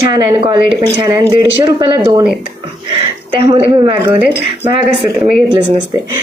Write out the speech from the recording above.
छान आहे आणि क्वालिटी पण छान आहे आणि 150 रुपयाला दोन आहेत, त्यामुळे मी मागवलेत. महाग असते तर मी घेतलेच नसते.